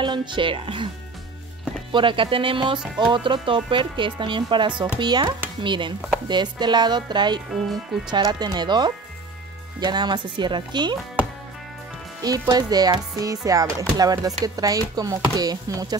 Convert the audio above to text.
Lonchera. Por acá tenemos otro topper que es también para Sofía. Miren, de este lado trae un cuchara tenedor. Ya nada más se cierra aquí. Y pues de así se abre. La verdad es que trae como que muchas